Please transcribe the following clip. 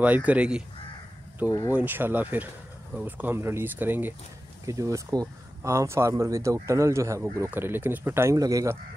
Survive करेगी तो वो इंशाल्लाह फिर उसको हम रिलीज़ करेंगे कि जो इसको आम farmer without tunnel जो है वो ग्रो करे, लेकिन इस पर टाइम लगेगा।